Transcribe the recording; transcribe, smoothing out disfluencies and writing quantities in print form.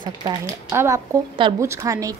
सकता है। अब आपको तरबूज खाने।